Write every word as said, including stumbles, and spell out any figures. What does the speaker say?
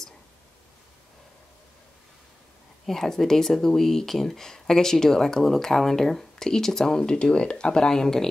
It has the days of the week, and I guess you do it like a little calendar. To each its own to do it, but I am gonna